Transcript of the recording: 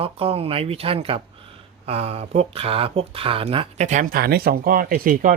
กล้อง night vision กับ พวกขาพวกฐานนะจะแถมฐานให้2ก้อนไอ้4ก้อน